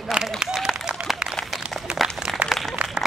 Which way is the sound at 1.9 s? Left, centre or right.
Right.